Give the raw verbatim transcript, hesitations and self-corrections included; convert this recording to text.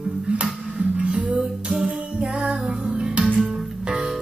Looking out.